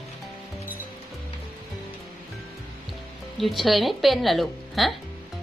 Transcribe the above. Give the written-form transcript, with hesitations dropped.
อยู่เฉยไม่เป็นเหรอลูก ฮะ?